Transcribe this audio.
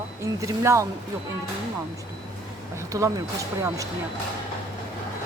İndirimli yok, indirimli mi almıştım? Ay, hatırlamıyorum kaç paraya almıştım ya.